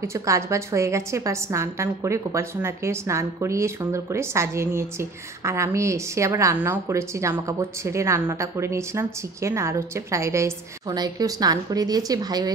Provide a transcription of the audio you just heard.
কিছু কাজ বাজ হয়ে গেছে, এবার স্নান টান করে গোপাল সোনাকে স্নান করিয়ে সুন্দর করে সাজিয়ে নিয়েছি। আর আমি এসে আবার রান্নাও করেছি, জামা কাপড় ছেড়ে রান্নাটা করে নিয়েছিলাম, চিকেন আর হচ্ছে ফ্রাইড রাইস। সোনাইকেও স্নান করে দিয়েছি, ভাইও।